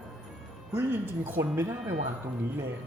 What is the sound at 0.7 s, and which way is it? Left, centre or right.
A man's voice, right.